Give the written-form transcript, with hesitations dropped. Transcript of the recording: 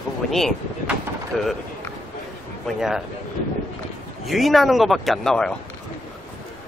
부분이 그 뭐냐, 유인하는 거밖에 안 나와요.